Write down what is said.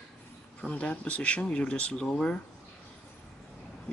From that position, you just lower.